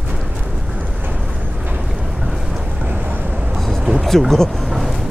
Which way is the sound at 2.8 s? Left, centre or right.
Right.